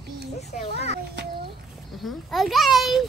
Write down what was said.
Okay.